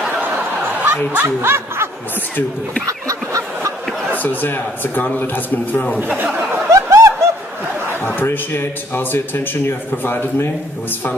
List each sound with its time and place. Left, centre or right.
1.1 s speech: right
2.9 s fowl: right
4.1 s a man's voice: left
5.9 s speech: right
6.7 s snicker: right
8.2 s a man's voice: left